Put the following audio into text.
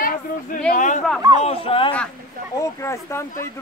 Ta drużyna może ukraść tamtej.